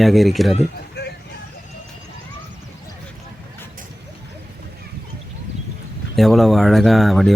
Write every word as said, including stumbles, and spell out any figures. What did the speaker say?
இருக்கிறது. எவ்வளவு அழகாக வடி.